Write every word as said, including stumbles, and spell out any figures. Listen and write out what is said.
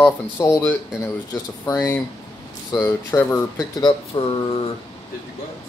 Off and sold it, and it was just a frame. So Trevor picked it up for fifty bucks.